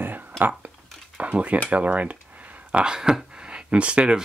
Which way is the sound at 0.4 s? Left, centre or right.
Right.